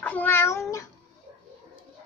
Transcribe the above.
Clown.